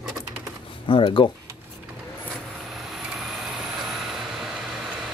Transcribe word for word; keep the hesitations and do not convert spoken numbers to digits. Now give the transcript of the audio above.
All right, go.